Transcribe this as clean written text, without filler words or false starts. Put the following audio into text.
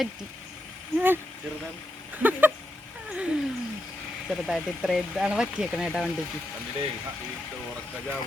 പറ്റി ചെറുതായിട്ട് ഇത്രയും ഇതാണ് പറ്റിയേക്കണേട്ടാ വണ്ടിക്ക്. വണ്ടിയുടെ.